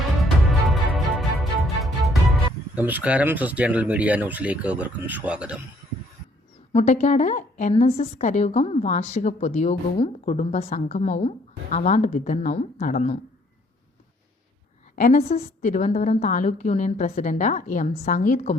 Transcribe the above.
നമസ്കാരം, S general media ന്യൂസിലേക്ക് ഏവർക്കും സ്വാഗതം. മുട്ടയ്ക്കാട് NSS കരയോഗം വാർഷിക പൊതുയോഗവും കുടുംബ സംഗമവും അവാർഡ് വിതരണവും നടന്നു. NSS Thiruvananthapuram taluk union president M Sangeeth.